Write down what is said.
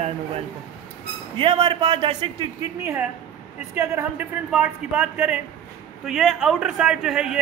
Mobile को। ये हमारे पास डाइसेक्टेड किडनी है। इसके अगर हम डिफरेंट पार्ट्स की बात करें तो ये आउटर साइड जो है ये।